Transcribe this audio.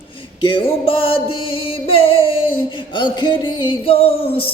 কেউ বা দিবে আখরি।